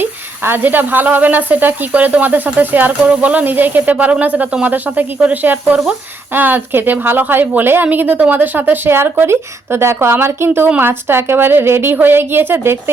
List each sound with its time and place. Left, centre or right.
0.0 s a woman's voice: right